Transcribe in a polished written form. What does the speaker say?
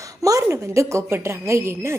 மாறனை வந்து கூப்பிடுறாங்க. என்ன?